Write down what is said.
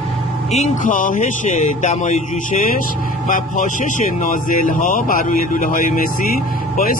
این کاهش دمای جوشش و پاشش نازل ها بر روی لوله های مسی باعث.